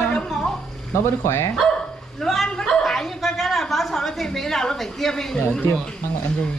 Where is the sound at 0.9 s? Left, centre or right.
Left.